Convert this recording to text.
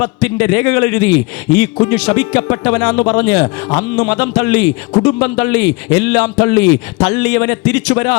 ശാപത്തിന്റെ രേഖകൾ എഴുതി ഈ കുഞ്ഞു ശപിക്കപ്പെട്ടവനാന്ന് പറഞ്ഞ് അന്ന് മതം തള്ളി, കുടുംബം തള്ളി, എല്ലാം തള്ളി. തള്ളിയവനെ തിരിച്ചു വരാൻ.